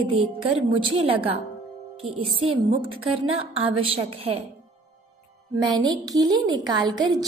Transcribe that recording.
देखकर मुझे लगा कि इसे मुक्त करना आवश्यक है। मैंने कीलें निकालकर।